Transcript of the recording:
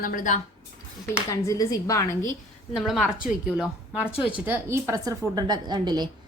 നമ്മളിതാ ഇപ്പോൾ ഈ കൺസീൽഡ് സിബാണെങ്കിൽ നമ്മൾ മറച്ചു വെക്കുമല്ലോ. മറച്ചു വെച്ചിട്ട് ഈ പ്രഷർ ഫുഡിന്റെ കണ്ടില്ലേ,